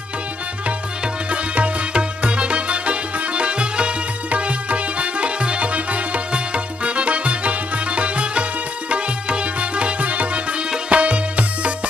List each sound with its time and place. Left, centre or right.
1.3 s music: right